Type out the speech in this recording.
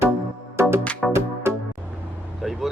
자, 이번에.